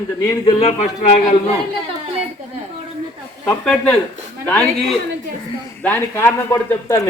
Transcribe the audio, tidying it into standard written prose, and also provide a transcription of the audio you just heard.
నేను జిల్లా ఫస్ట్ రాగలను, తప్పట్లేదు. దానికి కారణం కూడా చెప్తాను.